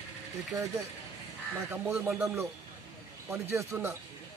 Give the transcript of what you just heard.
ఎక్కడైతే మన కంబోదుల మండలంలో పనిచేస్తున్న